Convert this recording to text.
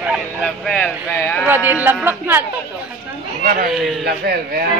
Rawn in la vlog nghal tawp.